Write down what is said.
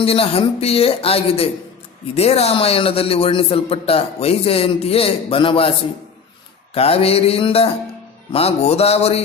ಇಂದಿನ ಹಂಪಿಯೇ ಆಗಿದೆ. ಇದೇ ರಾಮಾಯಣದಲ್ಲಿ ವರ್ಣಿಸಲ್ಪಟ್ಟ ವೈಜಯಂತಿಯೇ ಬನವಾಸಿ. ಕಾವೇರಿಯಿಂದ ಮಾ ಗೋದಾವರಿ.